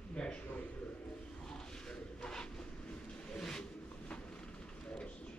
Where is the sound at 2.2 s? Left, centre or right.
Centre.